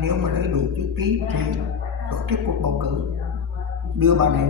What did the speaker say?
Nếu mà lấy đủ chữ ký thì tổ chức cuộc bầu cử đưa bà này.